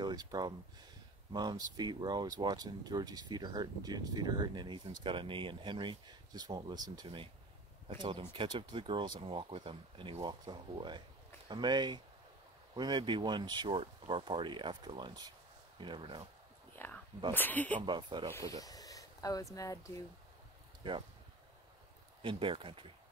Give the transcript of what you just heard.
Achilles problem. Mom's feet were always watching. Georgie's feet are hurting. June's feet are hurting. And Ethan's got a knee. And Henry just won't listen to me. I told him, catch up to the girls and walk with them. And he walked the whole way. We may be one short of our party after lunch. You never know. Yeah. I'm about fed up with it. I was mad too. Yeah. In bear country.